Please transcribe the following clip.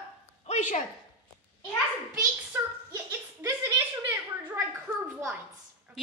Let me show you. It has a big circle. Yeah, this is an instrument for drawing curved lines.